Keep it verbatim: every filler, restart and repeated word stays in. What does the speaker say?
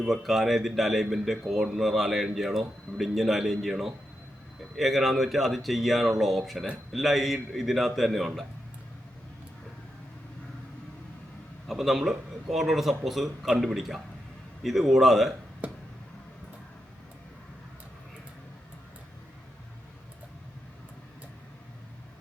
വെക്കാൻ ഇതിന്റെ alignment corner align ചെയ്യണോ, ഇവിടെ ഇങ്ങനെ അലൈൻ ചെയ്യണോ, എങ്ങനെയാണെന്ന് വെച്ചാൽ അത് ചെയ്യാനുള്ള ഓപ്ഷന് എല്ലാം ഈ ഇതിനകത്ത് തന്നെ ഉണ്ട്. അപ്പം നമ്മൾ കോർണർ സപ്പോസ് കണ്ടുപിടിക്കാം. ഇത് കൂടാതെ.